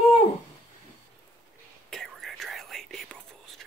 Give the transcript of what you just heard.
Okay, we're gonna try a late April Fool's joke.